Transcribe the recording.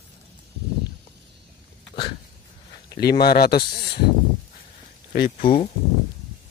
500.000.